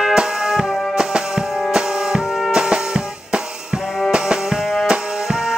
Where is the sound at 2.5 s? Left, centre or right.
Centre.